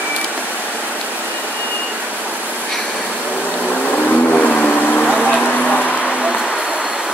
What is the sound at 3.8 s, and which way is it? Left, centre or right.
Vehicle, left.